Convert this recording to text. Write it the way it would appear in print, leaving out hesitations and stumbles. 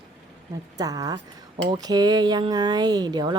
นะจ๊ะโอเคยังไง เดี๋ยวเรา